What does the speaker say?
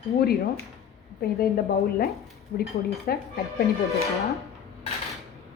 ஊறிடும். இப்போ இதை இந்த பவுலில் இப்படி பொடிசாக கட் பண்ணி போட்டுக்கலாம்.